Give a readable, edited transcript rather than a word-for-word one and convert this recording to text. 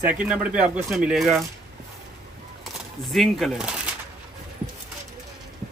Second number पे आपको इसमें मिलेगा जिंक कलर।